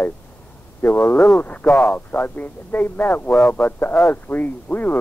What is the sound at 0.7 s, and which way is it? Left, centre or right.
A man's voice, left.